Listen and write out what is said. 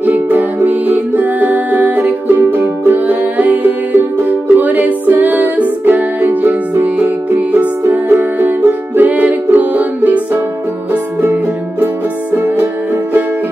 Y caminar juntito a él por esas calles de cristal, ver con mis ojos la hermosa.